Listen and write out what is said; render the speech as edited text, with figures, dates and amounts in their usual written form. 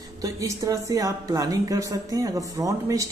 तो इस तरह से आप प्लानिंग कर सकते हैं। अगर फ्रंट में।